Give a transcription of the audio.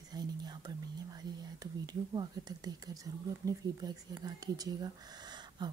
Designing यहाँ पर मिलने वाली है। तो वीडियो को आखिर तक देखकर ज़रूर अपने फीडबैक से आगाह कीजिएगा।